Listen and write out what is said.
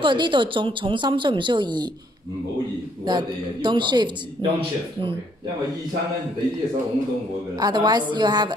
個呢度重心需唔需要移？唔好移，我哋係 Don't shift. Don't shift. Okay. 因為移親咧，你呢隻手拱到我㗎啦。 Otherwise, you have